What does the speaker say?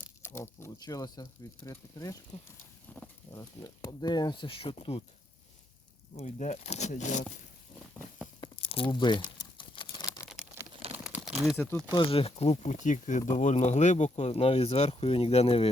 О, вийшло відкрити кришку. Зараз ми подивимося, що тут. Ну, йде, сидять клуби. Дивіться, тут теж клуб утік доволі глибоко, навіть зверху його ніде не видно.